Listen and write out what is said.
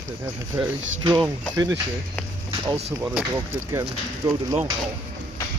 That have a very strong finisher also want a dog that can go the long haul.